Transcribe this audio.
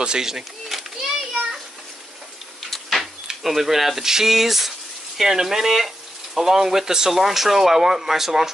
Seasoning. And we're going to add the cheese here in a minute, along with the cilantro. I want my cilantro.